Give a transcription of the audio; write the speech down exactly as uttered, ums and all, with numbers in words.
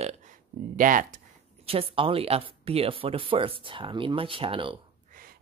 That just only appear for the first time in my channel.